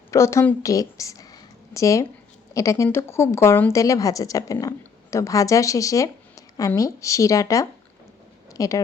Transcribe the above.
প্রথম টিপস যে এটা কিন্তু খুব গরম তেলে ভাজা যাবে না। তো ভাজার শেষে আমি শিরাটা এটার